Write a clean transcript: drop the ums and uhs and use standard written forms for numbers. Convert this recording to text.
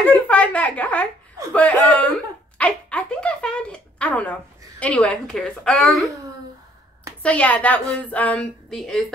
Couldn't find that guy. But I think I found it. I don't know. Anyway, who cares? So yeah, that was the